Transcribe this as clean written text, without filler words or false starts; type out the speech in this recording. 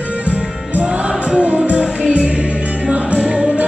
Μα πού να